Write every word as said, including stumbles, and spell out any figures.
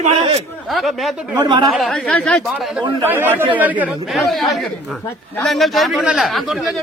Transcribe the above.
ഇങ്ങോട്ട് വാടാ. നിങ്ങൾ ചെയ്യിപ്പിക്കുന്നല്ലേ?